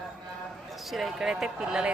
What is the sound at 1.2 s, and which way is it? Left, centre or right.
Speech, centre.